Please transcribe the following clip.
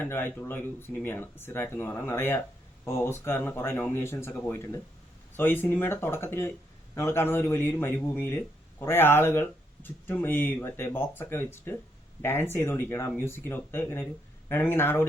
ആയിട്ടുള്ള ഒരു സിനിമയാണ് സിറാറ്റ് എന്ന് പറഞ്ഞാൽ. നിറയെ ഇപ്പോൾ ഓസ്കാറിന് കുറേ നോമിനേഷൻസ് ഒക്കെ പോയിട്ടുണ്ട്. സോ ഈ സിനിമയുടെ തുടക്കത്തിൽ നമ്മൾ കാണുന്ന ഒരു വലിയൊരു മരുഭൂമിയിൽ കുറേ ആളുകൾ ചുറ്റും ഈ മറ്റേ ബോക്സ് ഒക്കെ വെച്ചിട്ട് ഡാൻസ് ചെയ്തുകൊണ്ടിരിക്കുകയാണ്. ആ മ്യൂസിക്കിനൊത്ത് ഇങ്ങനെ ഒരു വേണമെങ്കിൽ നാടോടി.